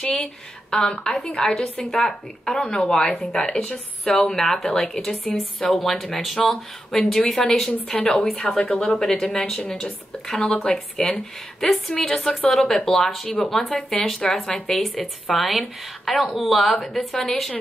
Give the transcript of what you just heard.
I just think that, I don't know why I think that, it's just so matte that like it just seems so one-dimensional, when dewy foundations tend to always have like a little bit of dimension and just kind of look like skin. This to me just looks a little bit blotchy, but once I finish the rest of my face, it's fine. I don't love this foundation.